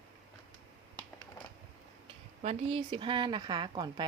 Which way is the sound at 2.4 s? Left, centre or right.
Right.